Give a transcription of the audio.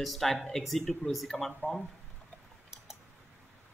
Just type exit to close the command prompt.